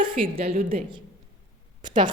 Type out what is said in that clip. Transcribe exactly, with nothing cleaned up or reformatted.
Птахи для людей. Птахи.